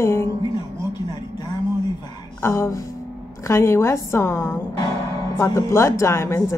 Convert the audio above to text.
Of Kanye West's song about the blood diamonds.